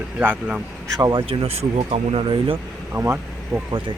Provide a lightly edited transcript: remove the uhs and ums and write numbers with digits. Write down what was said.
রাখলাম। সবার জন্য শুভকামনা রইল আমার পক্ষ থেকে।